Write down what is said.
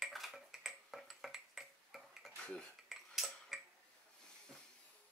Püh.